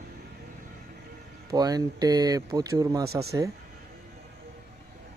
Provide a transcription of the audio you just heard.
পয়েন্টে প্রচুর মাছ আছে।